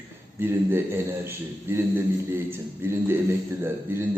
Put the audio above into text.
Birinde enerji, birinde milli eğitim, birinde emekliler, birinde